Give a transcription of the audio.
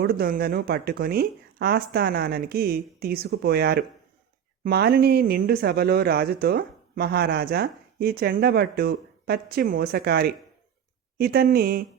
దొంగను పట్టుకొని ఆస్థానానికి తీసుకుపోయారు. మాలిని నిండు సభలో రాజుతో, మహారాజా, ఈ చెండభట్టు పచ్చి మోసకారి. ఇతన్ని